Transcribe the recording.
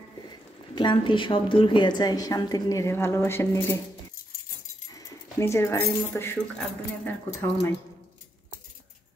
ক্লান্তি সব দূর হয়ে যায় শান্তির নীড়ে, ভালোবাসার নীড়ে। নিজের বাড়ির মতো সুখ আর দুনিয়াতে আর কোথাও নাই।